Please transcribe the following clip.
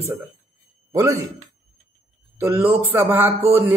सदन। बोलो जी। तो लोकसभा को।